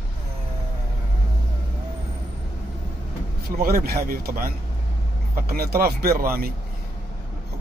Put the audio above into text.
في المغرب الحبيب طبعا، قنيطرة في بير رامي.